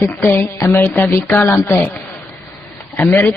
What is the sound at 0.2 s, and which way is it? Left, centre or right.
A man's voice, centre.